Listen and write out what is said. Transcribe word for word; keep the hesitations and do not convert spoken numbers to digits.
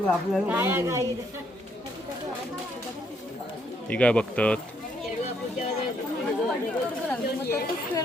ही काय बघतात?